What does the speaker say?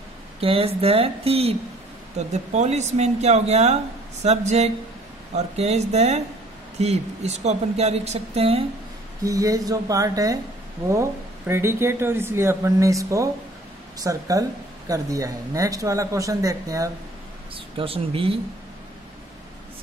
Catch the thief. तो the policeman क्या हो गया? सब्जेक्ट, और catch the thief इसको अपन क्या लिख सकते हैं कि ये जो पार्ट है वो प्रेडिकेट और इसलिए अपन ने इसको सर्कल कर दिया है। नेक्स्ट वाला क्वेश्चन देखते हैं अब, क्वेश्चन बी।